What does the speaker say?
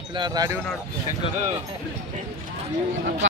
Ready ఉన్నాడు శంకర్.